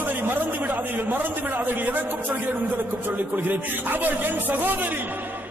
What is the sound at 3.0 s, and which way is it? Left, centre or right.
A man's voice, right.